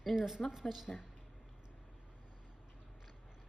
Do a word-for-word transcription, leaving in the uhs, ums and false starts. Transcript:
І на смак смачне.